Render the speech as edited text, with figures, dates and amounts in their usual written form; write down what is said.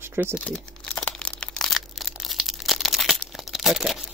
Electricity. Okay.